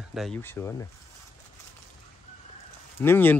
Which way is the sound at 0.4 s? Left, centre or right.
Centre.